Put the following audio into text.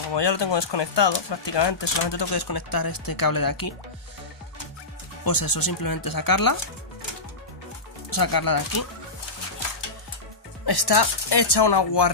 Como ya lo tengo desconectado, prácticamente, solamente tengo que desconectar este cable de aquí. Pues eso, simplemente sacarla de aquí. Está hecha una.